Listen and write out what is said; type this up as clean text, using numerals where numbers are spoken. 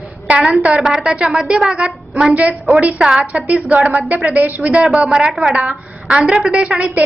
त्यानंतर भारताच्या मध्य भागात म्हणजेच ओडिसा, छत्तीसगड, मध्य प्रदेश, विदर्भ, मराठवाडा, आंध्र प्रदेश आणि